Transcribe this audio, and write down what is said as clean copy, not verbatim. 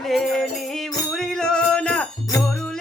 లేని ఊరిలోన నోరు.